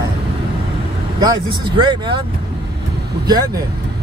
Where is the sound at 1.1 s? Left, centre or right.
Centre.